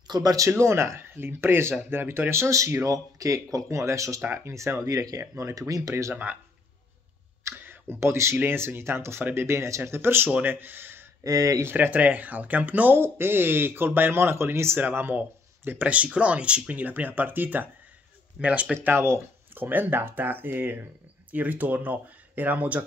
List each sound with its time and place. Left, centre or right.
0.2 s speech: right
0.5 s speech: right
3.7 s speech: right
5.5 s speech: right
7.5 s speech: right
11.2 s speech: right
11.6 s speech: right
14.8 s speech: right
18.9 s speech: right